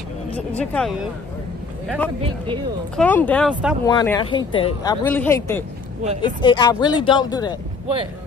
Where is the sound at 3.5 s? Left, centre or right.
Centre.